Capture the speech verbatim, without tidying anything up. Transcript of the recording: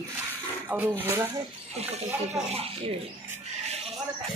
और वो बोरा है।